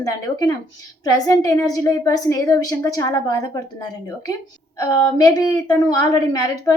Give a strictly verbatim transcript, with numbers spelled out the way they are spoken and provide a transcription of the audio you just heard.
ఉందండి, ఓకేనా? ప్రజెంట్ ఎనర్జీలో ఈ పర్సన్ ఏదో విషయంగా చాలా బాధపడుతున్నారండి, ఓకే. మేబీ తను ఆల్రెడీ మ్యారేజ్.